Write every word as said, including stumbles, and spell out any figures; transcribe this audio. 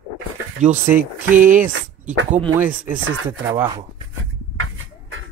Yo sé qué es y cómo es, es este trabajo.